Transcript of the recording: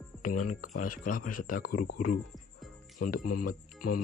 Dengan kepala sekolah beserta guru-guru untuk.